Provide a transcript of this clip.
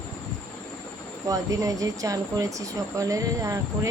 কদিন ওই যে চান করেছি সকালে করে।